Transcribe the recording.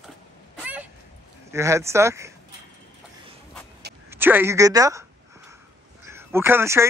Your head stuck? Trey, you good now? What kind of train?